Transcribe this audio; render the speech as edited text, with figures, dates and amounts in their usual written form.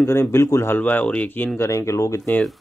करें बिल्कुल हलवा है। और यकीन करें कि लोग इतने